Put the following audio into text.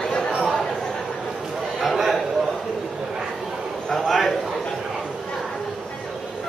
ทางไป ทางไป